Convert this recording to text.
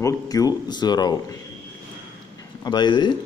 അപ്പോൾ ക്യൂ 0 ആവും. അതായത്.